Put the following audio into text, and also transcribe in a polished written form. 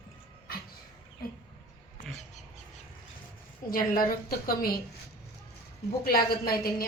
ज्यांना रक्त कमी, भूक लागत नाही त्यांनी.